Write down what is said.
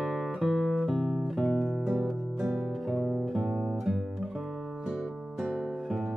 (no speech)